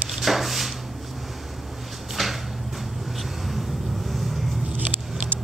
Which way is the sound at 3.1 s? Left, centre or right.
Centre.